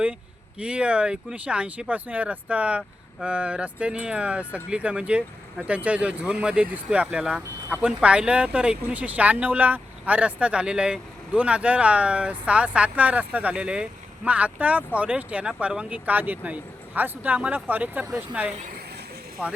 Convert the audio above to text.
की 1980पासून या रस्त्याने सगळी काय म्हणजे त्यांच्या झोनमध्ये दिसतोय आपल्याला. आपण पाहिलं तर 1996ला हा रस्ता झालेला आहे, 2006-7ला हा रस्ता झालेला आहे. मग आता फॉरेस्ट यांना परवानगी का देत नाही, हा सुद्धा आम्हाला फॉरेस्टचा प्रश्न आहे.